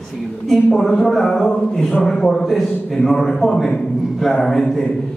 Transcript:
Y por otro lado, esos recortes no responden claramente.